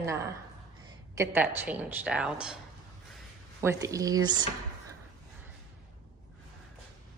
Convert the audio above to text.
Get that changed out with ease.